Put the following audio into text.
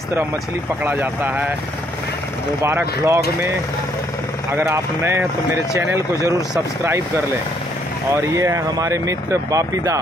तरह मछली पकड़ा जाता है मुबारक ब्लॉग में। अगर आप नए हैं तो मेरे चैनल को ज़रूर सब्सक्राइब कर लें। और ये है हमारे मित्र बापीदा।